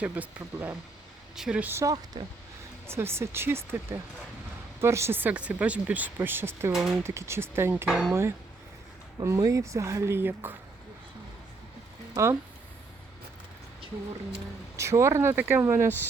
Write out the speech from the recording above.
Без проблем. Через шахти це все чистити. Перші секції, бач, більш пощастило, вони такі чистенькі, а ми взагалі як. А? Чорне. Чорне таке в мене.